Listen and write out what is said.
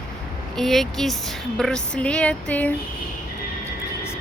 І якісь браслети.